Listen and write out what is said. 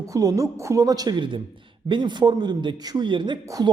Kulonu kulona çevirdim. Benim formülümde Q yerine kulon.